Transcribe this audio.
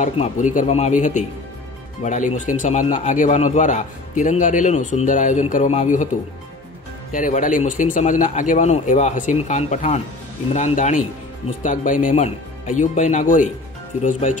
પાર્કમાં પૂરી કરવામાં આવી હતી. વડાલી મુસ્લિમ સમાજના આગેવાનો દ્વારા તિરંગા રેલીનું સુંદર આયોજન કરવામાં આવ્યું હતું. ત્યારે વડાલી મુસ્લિમ સમાજના આગેવાનો એવા હસીમ ખાન પઠાણ, ઇમરાન દાણી, મુસ્તાકભાઈ મેમણ, અયુબભાઈ નાગોરી, ફિરોઝભાઈ.